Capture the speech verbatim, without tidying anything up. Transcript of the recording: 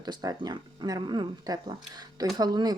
Достатньо, ну, тепла. То й галуни.